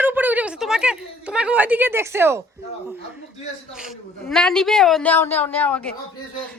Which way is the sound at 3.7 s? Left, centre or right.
Centre.